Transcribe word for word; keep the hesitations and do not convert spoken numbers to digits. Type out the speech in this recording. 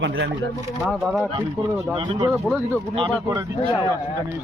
না দাদা, ঠিক করে দেবো, দাদা বলেছি তো। আমি করে দিচ্ছি, অসুবিধা নেই।